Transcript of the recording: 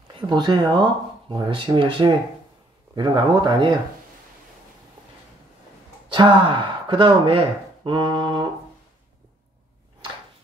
해보세요. 뭐 열심히 열심히 이런 거 아무것도 아니에요. 자, 그 다음에.